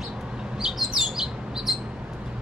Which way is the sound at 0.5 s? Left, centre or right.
Centre.